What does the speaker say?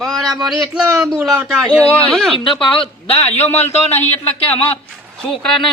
બરાબર, એટલે બોલાવતા હશે અહીંયા, હે ને? ઓય, એમને પાછો દારિયો મળતો નહીં, એટલે કે આમાં છોકરાને.